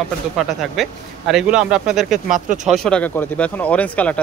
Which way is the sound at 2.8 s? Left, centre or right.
Centre.